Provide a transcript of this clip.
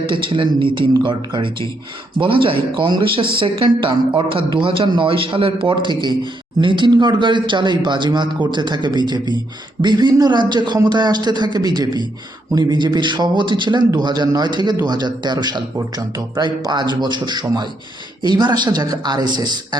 ছিলেন নীতিন গডকরিজি। বলা যায় কংগ্রেসের সেকেন্ড টার্ম অর্থাৎ 2009 সালের পর থেকে নীতিন গডকরির চালেই বাজিমাত করতে থাকে বিজেপি। বিভিন্ন রাজ্যে ক্ষমতায় আসতে থাকে বিজেপি। উনি বিজেপির সভাপতি ছিলেন 2009 থেকে 2013 সাল পর্যন্ত, প্রায় 5 বছর সময়। এইবার আসা যাক আরএসএস।